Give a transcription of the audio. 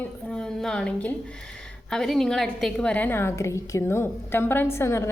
നിന്നാണെങ്കിൽ അവർ നിങ്ങളടുത്തേക്ക് വരാൻ ആഗ്രഹിക്കുന്നു. ടെമ്പറൻസ് എന്ന് പറഞ്ഞാൽ.